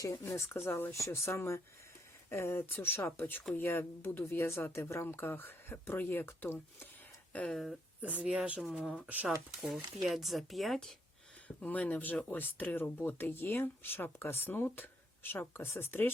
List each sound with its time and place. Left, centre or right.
0.0 s speech: left
5.0 s speech: left
7.5 s speech: centre
8.0 s speech: right
8.6 s speech: centre
11.4 s speech: left